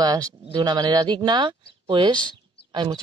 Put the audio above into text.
De una manera digna, pues hay muchos.